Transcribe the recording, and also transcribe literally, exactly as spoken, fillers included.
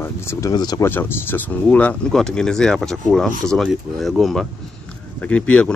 Jinsi ya kutengeneza chakula cha, cha sungura. Niko natengenezea hapa chakula mtazamaji ya Gomba, lakini pia kuna.